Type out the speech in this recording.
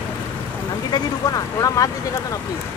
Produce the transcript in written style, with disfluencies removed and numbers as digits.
अंकिता जी रुको ना, थोड़ा मास्क नीचे कर दो ना प्लीज।